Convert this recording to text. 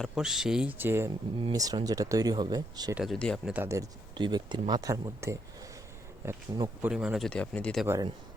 তারপর সেই যে মিশ্রণ যেটা তৈরি হবে সেটা যদি আপনি তাদের দুই ব্যক্তির মাথার মধ্যে এক নোক পরিমাণে যদি আপনি দিতে পারেন।